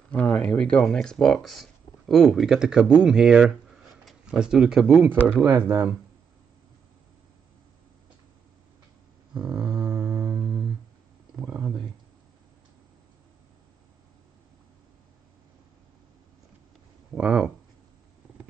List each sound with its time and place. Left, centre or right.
0.1 s speech: centre
5.4 s speech: right
9.4 s a sound: right
9.8 s music: right
17.1 s speech: centre